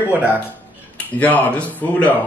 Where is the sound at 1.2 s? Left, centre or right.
Centre.